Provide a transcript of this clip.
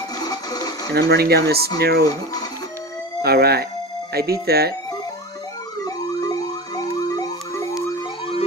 And I'm running down this narrow... Alright, I beat that.